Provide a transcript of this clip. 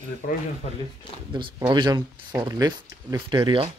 Provision for lift. There is provision for lift area.